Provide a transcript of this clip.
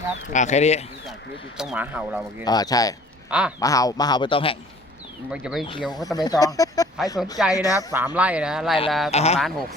แค่นี้ จากที่ต้องหมาเห่าเราเมื่อกี้ อ่าใช่ อ่ะ มาเห่ามาเห่าไปต้องแห้ง มันจะไปเกี่ยวเขาตะไปตอง ใครสนใจนะครับ3 ไร่นะไร่ละ2.6 ล้าน